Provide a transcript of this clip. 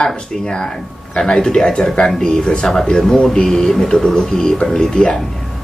Mestinya, karena itu diajarkan di filsafat ilmu, di metodologi penelitian.